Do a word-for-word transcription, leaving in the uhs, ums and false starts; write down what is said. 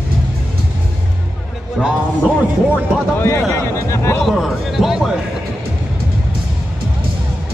From Northport, Batang Pier, Robert Bowen.